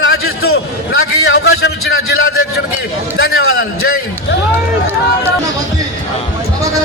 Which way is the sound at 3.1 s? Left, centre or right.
Left.